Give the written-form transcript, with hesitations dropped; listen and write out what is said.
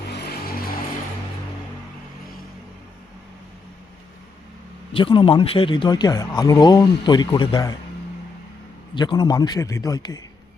যে কোনো মানুষের হৃদয়কে আলোড়ন তৈরি করে দেয়, যে কোনো মানুষের হৃদয়কে।